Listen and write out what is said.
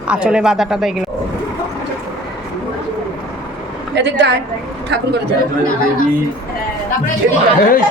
আঁচলে বাঁধা টাদা এগুলো। এদিক যায় ঠাকুর করে। দেবী।